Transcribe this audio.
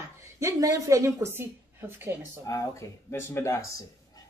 Yɛn nyinaa yɛmfa yɛn ani nkɔsi healthcare no so. Ah, okay. Me nso meda ase.